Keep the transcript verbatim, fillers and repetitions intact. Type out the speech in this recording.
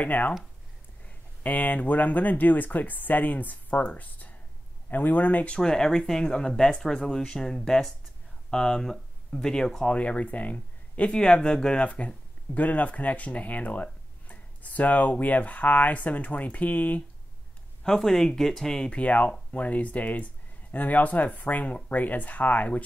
Now. And what I'm gonna do is click settings first. And we wanna make sure that everything's on the best resolution, best, um, video quality, everything, if you have the good enough, good enough connection to handle it. So we have high seven twenty p. Hopefully they get ten eighty p out one of these days. And then we also have frame rate as high, which